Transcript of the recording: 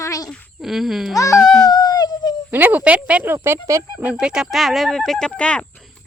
อือหือ มันได้ผู้เป็ดเป็ดลูกเป็ดเป็ดมึงเป็ดกับกาบเลยเป็ดกับกาบ.